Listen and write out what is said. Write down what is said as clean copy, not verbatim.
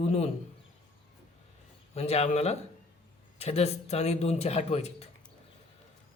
गुणून म्हणजे आपल्याला छेदस्थानी दोनचे हटवायचे.